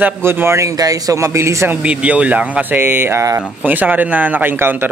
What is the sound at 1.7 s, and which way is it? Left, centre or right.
Speech, centre.